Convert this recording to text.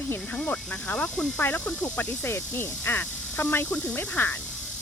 เห็นทั้งหมดนะคะ ว่าคุณไปแล้วคุณถูกปฏิเสธนี่ทำไมคุณถึงไม่ผ่าน